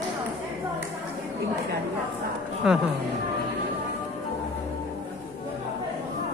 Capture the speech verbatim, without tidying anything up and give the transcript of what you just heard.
嗯哼。